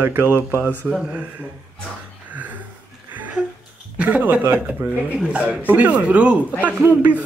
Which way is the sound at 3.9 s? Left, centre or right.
Right.